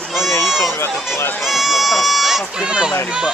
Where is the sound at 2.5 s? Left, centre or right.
Centre.